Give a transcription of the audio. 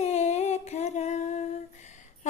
Shekhara.